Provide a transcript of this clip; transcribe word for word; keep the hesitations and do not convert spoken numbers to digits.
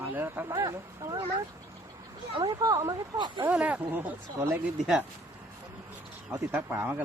มาเลยตัก มา เลย เอามาเอามาเอามาให้พ่อเอามาให้พ่อเออนะ โอ้โหตัวเล็กนิดเดียว เอาติดตักป่ามากัน